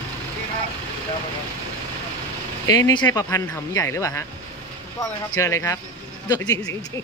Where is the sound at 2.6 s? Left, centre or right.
Centre.